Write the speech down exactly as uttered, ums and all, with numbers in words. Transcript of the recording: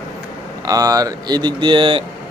আর এদিক দিয়ে।